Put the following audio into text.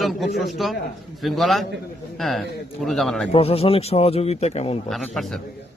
খুব সুষ্ঠু শৃঙ্খলা, হ্যাঁ, কোনো ঝামেলা নাই। প্রশাসনিক সহযোগিতা কেমন পাচ্ছেন? 100%।